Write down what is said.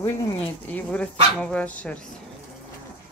Вылиняет и вырастет новая шерсть.